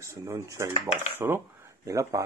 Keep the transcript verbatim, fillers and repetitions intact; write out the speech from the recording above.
Non c'è il bossolo e la palla.